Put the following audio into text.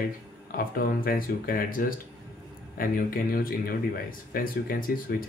After on friends, you can adjust and you can use in your device. Friends, you can see switch.